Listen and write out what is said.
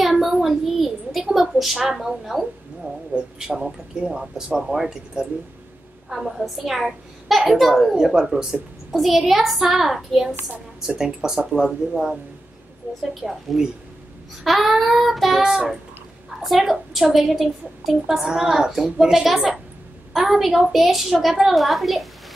A mão ali. Não tem como eu puxar a mão, não? Não, vai puxar a mão pra quê? É uma pessoa morta que tá ali. Ah, morreu sem ar. E agora? E agora pra você? O cozinheiro ia assar a criança, né? Você tem que passar pro lado de lá, né? Isso aqui, ó. Ui. Ah, tá. Deu certo. Será que eu... Deixa eu ver que eu tenho que passar pra lá. Tem um peixe Vou pegar ali, essa... Ah, pegar o peixe e jogar pra lá pra ele...